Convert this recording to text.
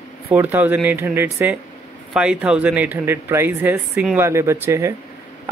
4800 से 5800 प्राइस है। सिंग वाले बच्चे हैं।